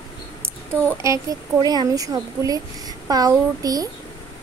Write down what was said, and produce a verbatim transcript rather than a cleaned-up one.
তো এক এক করে আমি সবগুলি পাউরুটি।